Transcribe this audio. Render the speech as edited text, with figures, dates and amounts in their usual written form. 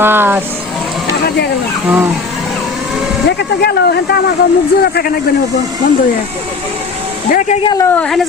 বাস। টাকা দিয়ে গেল। হ্যাঁ। দেখে তো গেল, হ্যাঁ, আমার মুখ জোড়া থাকে না একদিন বন্ধ হয়ে দেখে গেল। হ্যাঁ।